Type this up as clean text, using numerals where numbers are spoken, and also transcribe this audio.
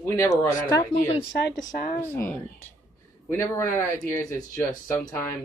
We never run out of Stop moving ideas. side to side. We never run out of ideas. It's just sometimes.